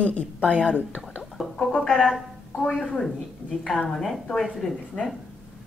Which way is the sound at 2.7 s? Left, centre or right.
Left.